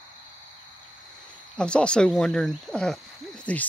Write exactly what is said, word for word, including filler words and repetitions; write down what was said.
I was also wondering uh, if these